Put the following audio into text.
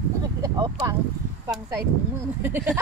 เอาฟังใส่ถุงมือ